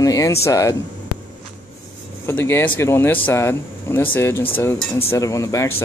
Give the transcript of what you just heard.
On the inside, put the gasket on this side, on this edge, instead of on the back side.